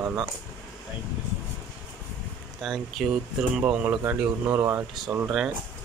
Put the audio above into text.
தான். Thank you. திரும்ப உங்களுக்காண்டி இன்னொரு வாட்டி சொல்கிறேன்.